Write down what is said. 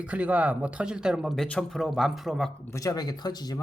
위클리가 뭐 터질 때는 뭐 몇천 프로, 1만 프로 막 무지하게 터지지만.